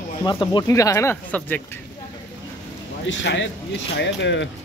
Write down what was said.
हमारा तो बोटनी रहा है ना सब्जेक्ट। ये शायद।